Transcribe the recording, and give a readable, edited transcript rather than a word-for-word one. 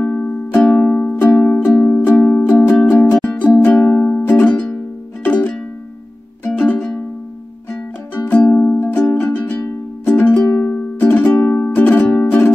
(no speech)